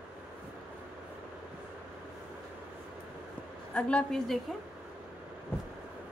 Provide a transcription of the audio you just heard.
अगला पीस देखें।